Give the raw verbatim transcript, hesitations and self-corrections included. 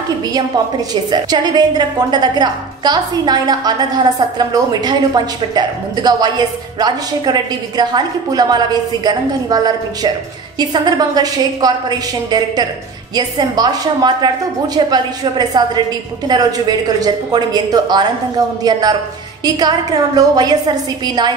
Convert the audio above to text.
బియ్యం పంపిణీ చేశారు. చలివేంద్ర కొండ దగ్గర కాశీనాయన అన్నదాన సత్రంలో మిఠాయిలు పంచిపెట్టారు. ముందుగా వైఎస్ రాజశేఖర రెడ్డి విగ్రహానికి పూలమాల వేసి ఘనంగా నివాళులర్పించారు. ఈ సందర్భంగా Sheikh corporation director S M బాషా మాట్లాడుతూ బూచేపల్లి శివప్రసాద్ రెడ్డి పుట్టినరోజు వేడుకలు జరుపుకోవడం ఎంతో ఆనందంగా ఉంది అన్నారు. ఈ కార్యక్రమంలో వైఎస్ఆర్సీపీ నాయకులు.